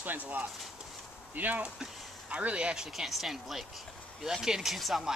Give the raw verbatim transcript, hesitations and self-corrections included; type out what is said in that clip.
Explains a lot. You know, I really actually can't stand Blake. That kid gets on my